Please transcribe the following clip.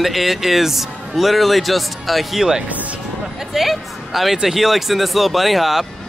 It is literally just a helix. That's it? I mean, it's a helix in this little bunny hop.